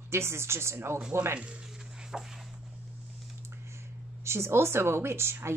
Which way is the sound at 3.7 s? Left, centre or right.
Right.